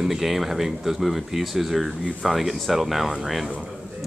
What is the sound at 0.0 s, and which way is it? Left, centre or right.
A man's voice, centre.